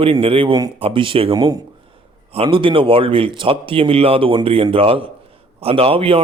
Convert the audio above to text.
நிறைவும் அபிஷேகமும் அனுதின வாழ்வில் சாத்தியமில்லாத ஒன்று என்றால், அந்த ஆவியான.